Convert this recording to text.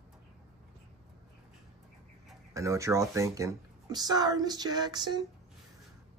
I know what you're all thinking. I'm sorry, Miss Jackson.